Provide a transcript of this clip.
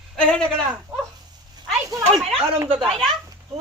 এই হেডে কেডা? এই গোলাম বাইরা। হারামজাদা। বাইরা।